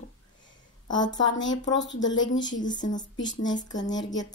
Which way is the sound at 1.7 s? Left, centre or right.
Left.